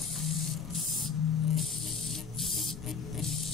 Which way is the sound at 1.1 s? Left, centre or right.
Left.